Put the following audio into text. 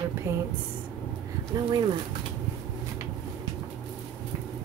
Paints. No, wait a minute.